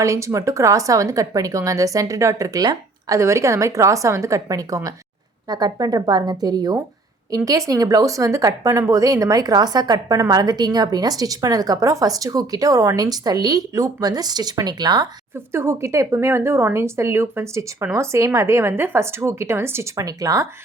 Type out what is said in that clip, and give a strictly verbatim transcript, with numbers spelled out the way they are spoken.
நாலு இன்ச் மட்டும் கிராஸாக வந்து கட் பண்ணிக்கோங்க. அந்த சென்டர் டாட் இருக்குல்ல, அது வரைக்கும் அந்த மாதிரி கிராஸாக வந்து கட் பண்ணிக்கோங்க. நான் கட் பண்ணுறேன் பாருங்கள், தெரியும். இன்கேஸ் நீங்கள் ப்ளவுஸ் வந்து கட் பண்ணும்போதே இந்த மாதிரி கிராஸாக கட் பண்ண மறந்துட்டீங்க அப்படின்னா ஸ்டிச் பண்ணதுக்கப்புறம் ஃபஸ்ட்டு ஹூக் கிட்ட ஒரு ஒன் இன்ச் தள்ளி லூப் வந்து ஸ்டிச் பண்ணிக்கலாம். ஃபிஃப்த்து ஹூக் கிட்ட எப்பவுமே வந்து ஒரு ஒன் இன்ச் தள்ளி லூப் வந்து ஸ்டிச் பண்ணுவோம். சேம் அதே வந்து ஃபஸ்ட் ஹூக் கிட்ட வந்து ஸ்டிச் பண்ணிக்கலாம்.